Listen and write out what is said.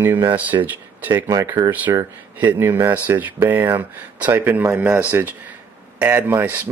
New message, take my cursor, hit new message, bam, type in my message, add my